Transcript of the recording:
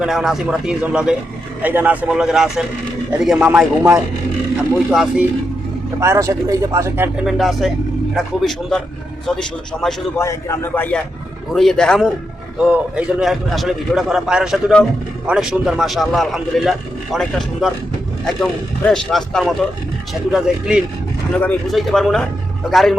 এখন আছি মোরা তিনজন লগে, এইটা আছে মোর লগে রাসেল, এদিকে মামাই ঘুমায়, আর মুই তো আছি। পায়রা সেতু এই যে পাশে ক্যান্টনমেন্ট আছে, এটা খুবই সুন্দর। যদি সময় সুযোগ হয় একদিন আপনাকে আইয়া ঘুরিয়ে দেখামু। তো এই জন্য আসলে ভিডিওটা করা। পায়রা সেতুটাও অনেক সুন্দর, মাশাআল্লাহ আলহামদুলিল্লাহ, অনেকটা সুন্দর, একদম ফ্রেশ রাস্তার মতো সেতুটা যে ক্লিন, আপনাকে আমি বুঝাইতে পারবো না। তো গাড়ির।